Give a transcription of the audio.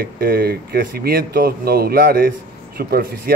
Crecimientos nodulares superficiales.